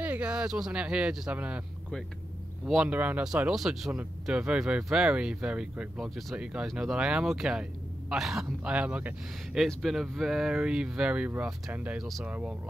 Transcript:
Hey guys, what's happening out here? Just having a quick wander around outside. Also, just want to do a very, very, very, very quick vlog just to let you guys know that I am okay. I am okay. It's been a very, very rough 10 days or so, I won't